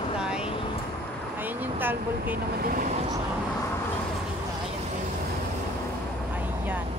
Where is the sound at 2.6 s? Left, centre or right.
Right.